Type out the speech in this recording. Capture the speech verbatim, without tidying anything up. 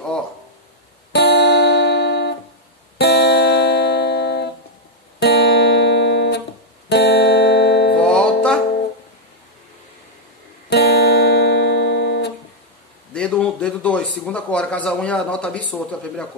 Ó. Volta. Dedo um, dedo dois, segunda corda, casa unha, nota bem solta, a primeira corda.